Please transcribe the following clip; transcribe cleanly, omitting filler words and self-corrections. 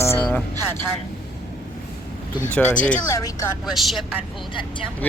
Hà Thành. तुमच्या हे. The tutelary god worshipped at Vũ Thạnh Temple.